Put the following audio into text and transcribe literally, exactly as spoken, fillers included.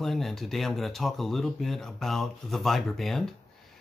And today I'm going to talk a little bit about the Vibraband.